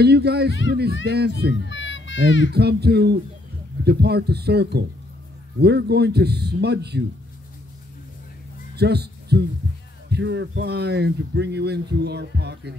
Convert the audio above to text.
When you guys finish dancing and you come to depart the circle, we're going to smudge you just to purify and to bring you into our pocket.